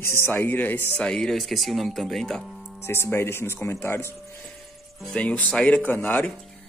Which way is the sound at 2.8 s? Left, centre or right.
Left.